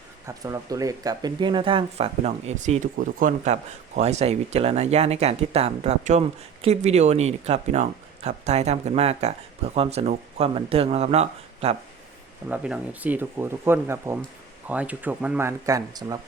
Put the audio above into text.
ครับสำหรับตัวเลขก็เป็นเพียงแนวทางฝากพี่น้อง FC ทุกคู่ทุกคนครับขอให้ใส่วิจารณญาณในการติดตามรับชมคลิปวิดีโอนี้ครับพี่น้องครับถ่ายทำกันมากกะเพื่อความสนุกความบันเทิงนะครับเนาะครับ สำหรับพี่น้อง FC ทุกคู่ทุกคนครับผมขอให้โชคๆมั่นๆกันสำหรับ